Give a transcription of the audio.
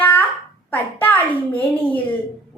பட்டாளி மேனியில்.